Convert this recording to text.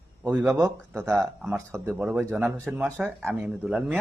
অভিভাবক তথা আমার শ্রদ্ধেয় বড় ভাই জয়নাল হোসেন মহাশয়, আমি দুলাল মিয়া।